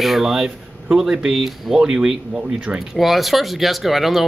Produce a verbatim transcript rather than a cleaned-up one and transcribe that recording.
Or alive, who will they be? What will you eat? What will you drink? Well, as far as the guests go, I don't know.